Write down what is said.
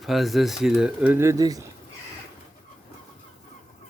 Fazlasıyla özledik.